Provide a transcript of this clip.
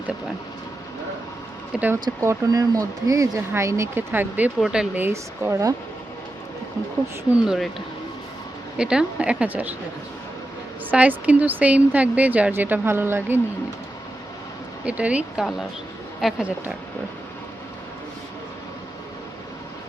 নিতে পারেন। এটা হচ্ছে কটনের মধ্যে, যে হাইনেকে থাকবে, পুরোটা লেস করা। এখন খুব সুন্দর এটা। এটা 1000। সাইজ কিন্তু সেম থাকবে, যার যেটা ভালো লাগে নিয়ে নেবে। এটারই কালার, 1000 টাকা করে।